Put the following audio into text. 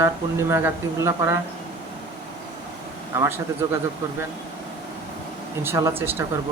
পূর্ণিমা গাতি উল্লাপাড়া, আমার সাথে যোগাযোগ করবেন। ইনশাল্লাহ চেষ্টা করব।